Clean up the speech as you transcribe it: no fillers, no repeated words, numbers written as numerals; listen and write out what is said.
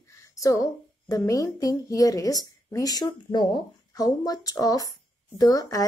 So the main thing here is we should know how much of the